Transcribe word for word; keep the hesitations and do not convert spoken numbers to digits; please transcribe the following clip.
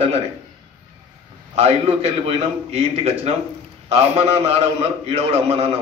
విధంగానే ఆ ఇల్లుకి వెళ్ళిపోయినాం, ఈ ఇంటికి వచ్చినాం. ఆ అమ్మ నాన్న ఆడ ఉన్నారు, ఈడ కూడా అమ్మ నాన్న.